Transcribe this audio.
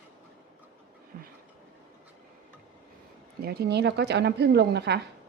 เดี๋ยวทีนี้เราก็จะเอาน้ำผึ้งลงนะคะ